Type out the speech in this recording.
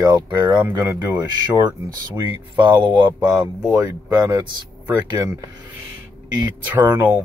Out there, I'm going to do a short and sweet follow-up on Lloyd Bennett's frickin' eternal